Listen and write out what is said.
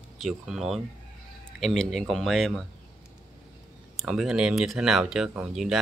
Chịu không nổi. Em nhìn em còn mê mà. Không biết anh em như thế nào chứ còn viên đá.